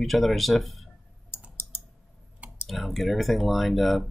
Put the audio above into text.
Each other as if, and I'll get everything lined up.